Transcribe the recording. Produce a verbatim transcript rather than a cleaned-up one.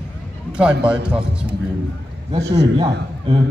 Einen kleinen Beitrag zugeben. Sehr schön, ja.